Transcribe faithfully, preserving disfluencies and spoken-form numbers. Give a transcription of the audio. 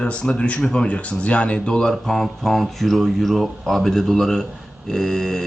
Arasında dönüşüm yapamayacaksınız. Yani dolar, pound, pound, euro, euro, A B D doları, e,